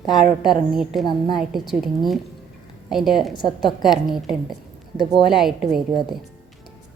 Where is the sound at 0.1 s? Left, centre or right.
Centre.